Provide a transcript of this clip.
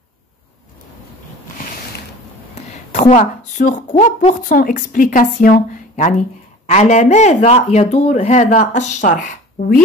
3. Sur quoi porte son explication؟ يعني على ماذا يدور هذا الشرح؟ Oui.